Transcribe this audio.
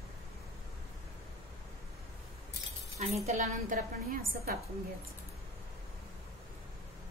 आणि त्याला नंतर आपण हे असं कापून घ्यायचं.